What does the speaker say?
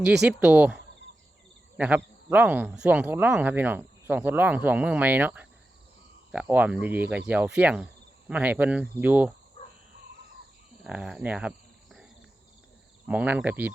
20 ตัวนะครับ ลองช่วงทดลองครับพี่น้อง ช่วงทดลอง ช่วงมือใหม่เนาะ ก็อ้อมดีๆ ก็สิเอาเฟียงมาให้เพิ่นอยู่ เนี่ยครับ หม่องนั้นก็ปี